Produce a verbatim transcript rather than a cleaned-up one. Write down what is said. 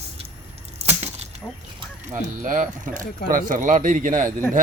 നല്ല പ്രഷറിലായിട്ട് ഇരിക്കണേ ഇതിന്റെ.